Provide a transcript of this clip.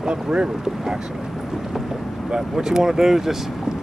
Upriver, actually. But what you want to do is just